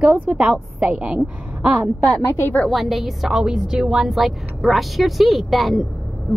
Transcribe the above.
Goes without saying. But my favorite one, they used to always do ones like brush your teeth and